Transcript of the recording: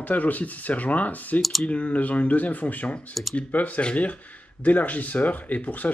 L'avantage aussi de ces serre-joints, c'est qu'ils ont une deuxième fonction, c'est qu'ils peuvent servir d'élargisseur, et pour ça